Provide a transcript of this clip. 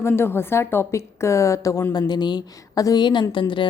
ಒಂದು ಹೊಸ ಟಾಪಿಕ್ ತೊಗೊಂಡು ಬಂದೀನಿ. ಅದು ಏನಂತಂದ್ರೆ.